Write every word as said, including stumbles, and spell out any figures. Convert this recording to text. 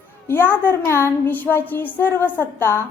या दरम्यान विश्वाची सर्व सत्ता.